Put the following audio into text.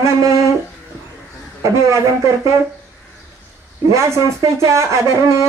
मी अभिवादन करते. या संस्थेच्या आदरणीय.